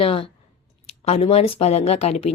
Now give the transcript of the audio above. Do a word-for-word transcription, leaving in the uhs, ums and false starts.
అనుమానాస్పదంగా కనిపించాడు.